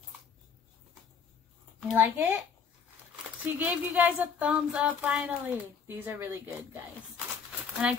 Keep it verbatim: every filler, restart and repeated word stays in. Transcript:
You like it? She gave you guys a thumbs up finally. These are really good, guys. And I